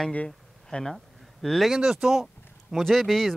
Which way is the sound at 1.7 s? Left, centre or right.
Centre.